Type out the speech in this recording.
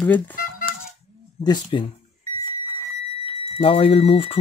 With this pin. Now I will move to